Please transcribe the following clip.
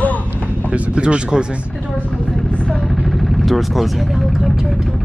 There's the door's closing. The door's closing. Stop. The door's closing. The helicopter on top.